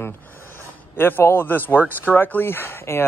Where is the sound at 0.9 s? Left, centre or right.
Left.